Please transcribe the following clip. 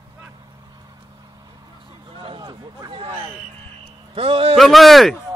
Penalty!